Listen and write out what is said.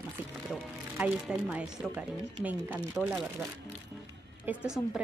Así, pero ahí está el maestro Karim. Me encantó, la verdad. Este es un